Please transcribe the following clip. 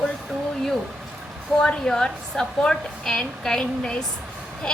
To you for your support and kindness.